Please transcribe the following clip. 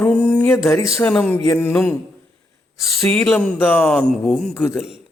காருண்ய தரிசனம் என்னும் சீலம்தான் ஓங்குதல்.